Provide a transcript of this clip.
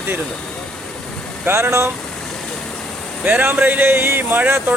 കാരണം പേരാമ്പ്രയിലെ ഈ മഴ.